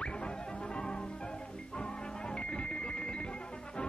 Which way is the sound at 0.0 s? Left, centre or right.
Left.